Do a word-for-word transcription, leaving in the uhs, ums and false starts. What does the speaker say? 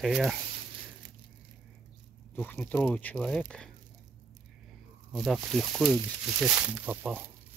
Я двухметровый человек. Вот так легко и беспрепятственно попал.